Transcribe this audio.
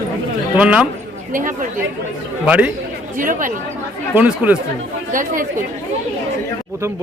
তোমার নাম? নেহা পারভিন। বাড়ি? জিরোপানি। কোন স্কুল এসেছেন? Girls high school. প্রথম।